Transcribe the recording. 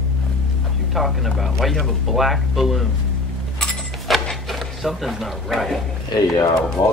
What you talking about? Why you have a black balloon? Something's not right. Hey, y'all.